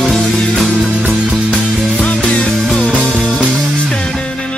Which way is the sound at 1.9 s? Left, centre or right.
Left.